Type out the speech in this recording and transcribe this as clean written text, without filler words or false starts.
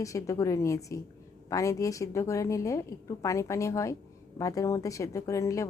সিদ্ধ করে নিয়েছি। পানি দিয়ে সিদ্ধ করে নিলে একটু পানি পানি হয়, ভাতের মধ্যে সেদ্ধ করে নিলে।